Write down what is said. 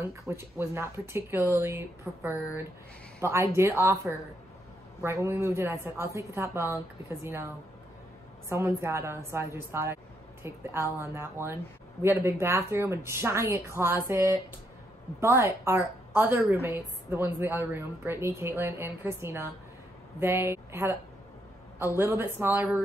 Which was not particularly preferred, but I did offer right when we moved in. I said, I'll take the top bunk because, you know, someone's gotta, so I just thought I'd take the L on that one. We had a big bathroom, a giant closet, but our other roommates, the ones in the other room, Brittany, Caitlin, and Christina, they had a little bit smaller.